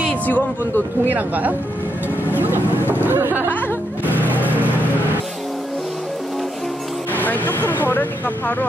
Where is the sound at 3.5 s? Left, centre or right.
Left.